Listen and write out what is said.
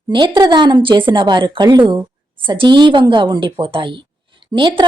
నేత్రదానం చేసిన వారి కళ్ళు సజీవంగా ఉండిపోతాయి. నేత్ర.